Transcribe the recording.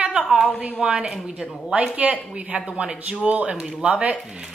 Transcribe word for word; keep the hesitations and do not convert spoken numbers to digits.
Had the Aldi one and we didn't like it. We've had the one at Jewel and we love it. Mm.